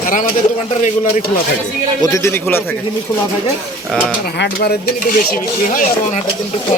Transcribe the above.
আর আমাদের দোকানটা রেগুলারই খোলা থাকে। প্রতিদিনই খোলা থাকে? প্রতিদিনই খোলা থাকে। আপনার হাট বারের দিন একটু বেশি বিক্রি হয় আর অন হাটের দিন একটু কম।